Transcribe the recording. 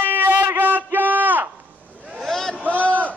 Γατιά!